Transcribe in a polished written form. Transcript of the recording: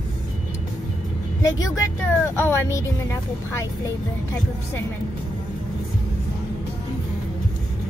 Like you get the, oh, I'm eating an apple pie flavor type of cinnamon.